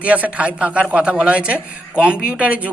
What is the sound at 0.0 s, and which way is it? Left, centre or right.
Speech, right.